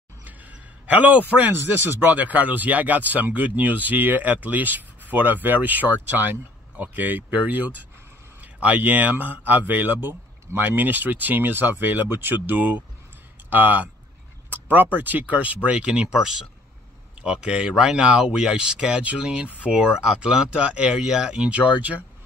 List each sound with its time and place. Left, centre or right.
0.8 s speech: right
16.1 s speech: centre; by 22.0 s right